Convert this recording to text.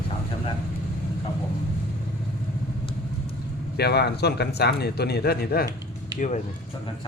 สามสำนักครับผม แปลว่าอันส้นกันสามนี่ตัวนี้เด้อนี่เด้อชื่อไว้นี่ ชนกัน